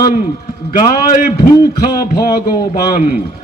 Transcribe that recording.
গায় ভূখা ভগবান।